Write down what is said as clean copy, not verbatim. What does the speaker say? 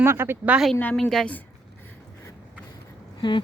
Mga kapitbahay namin, guys.